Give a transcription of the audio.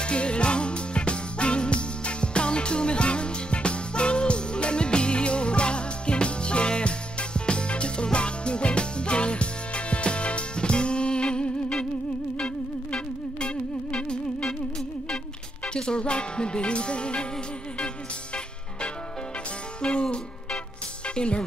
Get it on. Come to me, honey. Ooh, let me be your rocking chair. Just rock me away from here. Just rock me, baby. Ooh, in my